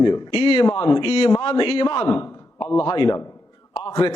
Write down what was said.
İman, iman, iman. Allah'a inan. Ahirete.